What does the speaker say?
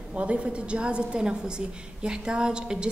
وظيفة الجهاز التنفسي يحتاج.